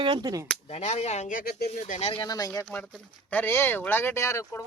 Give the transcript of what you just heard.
ಅಂತೀನಿ. ದಣ್ಯಾರ್ಗೆ ಹಂಗ್ಯಾಕತ್ತೀರಿ ನೀವು? ದಣ್ಯಾರ್ಗೆ ನಾನು ಹಂಗ್ಯಾಕ್ ಮಾಡ್ತೀರಿ? ಸರಿ, ಉಳ್ಳಾಗಡ್ಡಿ ಯಾರು ಕೊಡ್ಬೇಕು?